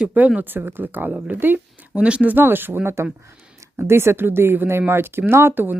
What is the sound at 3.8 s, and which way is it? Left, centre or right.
Speech, right.